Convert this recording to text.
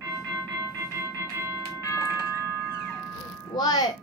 What?